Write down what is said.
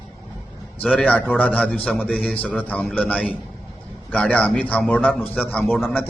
जर या आठवडा 10 दिवसामध्ये हे सगळं थांबलं नाही, गाड्या आम्ही थांबवणार, नुसत्या थांबवणार नाही.